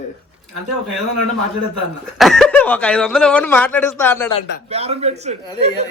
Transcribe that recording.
అంటే ఒక 500 అంటే మాట్లాడేస్తా అన్న. ఒక 500 ఇవ్వండి మాట్లాడిస్తా అన్నాడంట.